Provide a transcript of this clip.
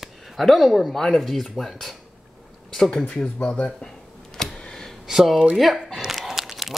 I don't know where mine of these went. I'm still confused about that. So, yeah.